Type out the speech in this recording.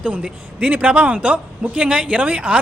ఉంది. దీని ప్రభావంతో ముఖ్యంగా 26